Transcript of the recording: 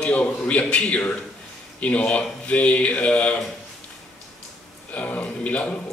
Reappeared, you know, they milagro.